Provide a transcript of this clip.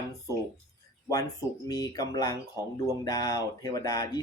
ศุกร์ วันศุกร์มีกำลังของดวงดาวเทวดา